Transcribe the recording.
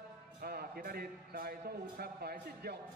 啊，今仔日来所有参拜信众。